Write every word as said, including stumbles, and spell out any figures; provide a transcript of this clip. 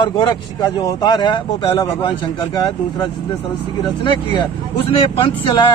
और गोरक्ष का जो अवतार है वो पहला भगवान शंकर का है, दूसरा जिसने सरस्वती की रचना की है उसने पंथ चलाया।